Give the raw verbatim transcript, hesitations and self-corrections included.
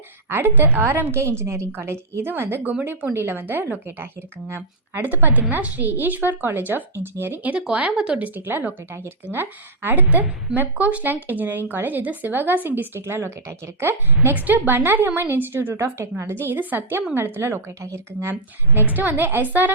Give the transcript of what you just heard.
அடுத்து RMK engineering college, இது வந்து கும்மிடிப்பூண்டியில் வந்து லொக்கேட் ஆகியிருக்குங்க. அடுத்து பார்த்தீங்கன்னா Sri Ishwar college of engineering, இது கோயம்புத்தூர் டிஸ்ட்ரிக்டில் லொக்கேட் ஆகியிருக்குங்க. அடுத்து மெப்கோ ஷ்லங்க் இன்ஜினியரிங் காலேஜ், இது சிவகாசி டிஸ்ட்ரிக்டில் லொக்கேட் ஆகியிருக்கு. Next Bannari Amman institute of technology, இது சத்தியமங்கலத்தில் லொக்கேட் ஆகியிருக்குங்க. நெக்ஸ்ட்டு வந்து எஸ்ஆர்எம்.